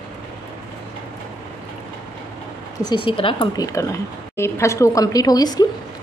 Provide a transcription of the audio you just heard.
इसी तरह कंप्लीट करना है। ये first row complete होगी इसकी।